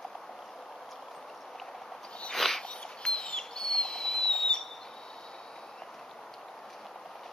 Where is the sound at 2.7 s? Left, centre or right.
Left.